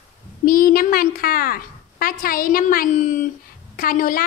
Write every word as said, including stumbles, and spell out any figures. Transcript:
มีน้ำมันค่ะ ป้าใช้น้ำมันคาโนล่า